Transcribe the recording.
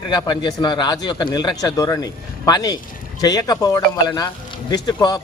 గా పనిచేస్తున్న రాజు యొక్క నిర్లక్ష్య ధోరణి పని చేయకపోవడం వలన డిస్ట్రిక్ట్.